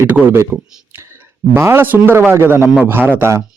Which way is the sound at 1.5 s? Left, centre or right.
Right.